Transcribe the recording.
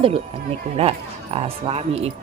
అన్నీ కూడా ఆ స్వామి.